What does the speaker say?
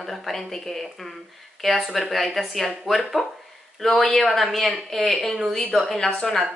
Transparente que queda súper pegadita así al cuerpo. Luego lleva también el nudito en la zona.